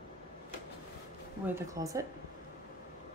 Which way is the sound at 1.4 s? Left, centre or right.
Centre.